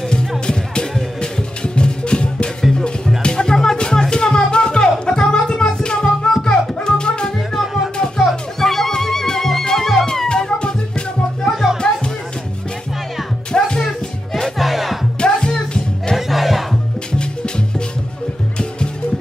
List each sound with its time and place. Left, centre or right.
1.2 s music: left
7.5 s music: centre
8.2 s music: centre
10.2 s music: left
11.4 s music: centre
13.5 s music: centre
14.6 s music: centre
15.1 s music: left
16.2 s music: centre